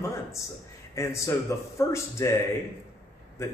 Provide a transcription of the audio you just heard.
Months. And so the first day that